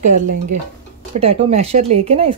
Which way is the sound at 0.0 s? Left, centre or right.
Right.